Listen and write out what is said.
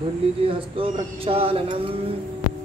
लीजिए हस्तो प्रक्षालनम।